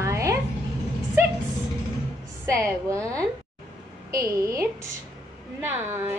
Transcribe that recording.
5, 6, 7, 8, 9.